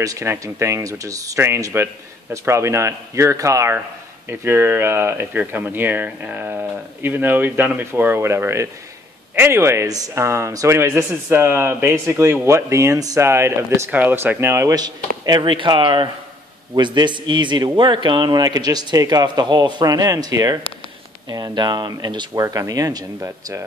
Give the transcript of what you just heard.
Connecting things, which is strange, but that's probably not your car if you're coming here, even though we've done them before or whatever. Anyways, this is basically what the inside of this car looks like. Now, I wish every car was this easy to work on when I could just take off the whole front end here and just work on the engine. But